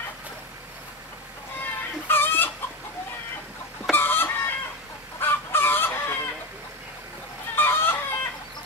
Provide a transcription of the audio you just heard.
(no speech)